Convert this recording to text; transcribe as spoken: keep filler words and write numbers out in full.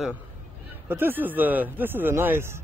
But this is the this is a nice.